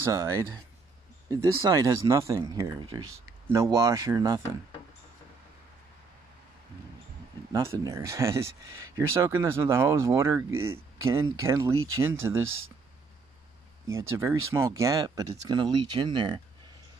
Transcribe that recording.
Side. This side has nothing here. There's no washer, nothing. Nothing there. You're soaking this with a hose, water can leach into this. You know, it's a very small gap, but it's going to leach in there.